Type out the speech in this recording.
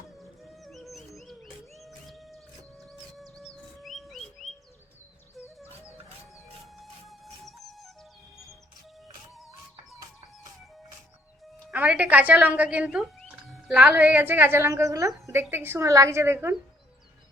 আমার এটা কাঁচা লঙ্কা কিন্তু লাল হয়ে গেছে, কাঁচা লঙ্কাগুলো দেখতে কি সুন্দর লাগছে দেখুন।